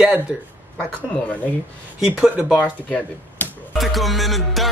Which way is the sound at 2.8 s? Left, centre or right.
Centre.